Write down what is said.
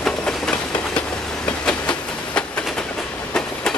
(no speech)